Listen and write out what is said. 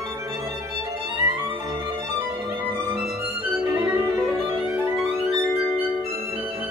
(no speech)